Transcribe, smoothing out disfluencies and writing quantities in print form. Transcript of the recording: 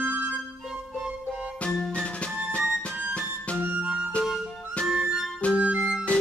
(no speech)